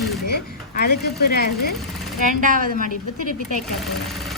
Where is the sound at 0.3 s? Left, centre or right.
Left.